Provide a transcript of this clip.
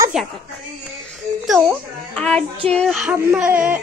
अव्या गर्ग। तो आज हम।